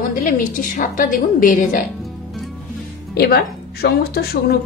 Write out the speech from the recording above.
দিলে মিষ্টির স্বাদটা দ্বিগুণ বেড়ে যায়। এবার সমস্ত শুকনো